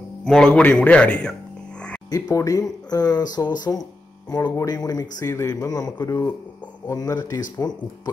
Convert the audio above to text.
മുളക് പൊടിയും കൂടി ആഡ് ചെയ്യാം. ഈ പൊടിയും സോസും മുളക് പൊടിയും കൂടി മിക്സ് ചെയ്ത് കഴിയുമ്പോൾ നമുക്കൊരു 1.5 ടീസ്പൂൺ ഉപ്പ്.